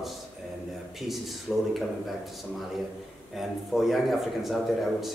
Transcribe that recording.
And peace is slowly coming back to Somalia. And for young Africans out there, I would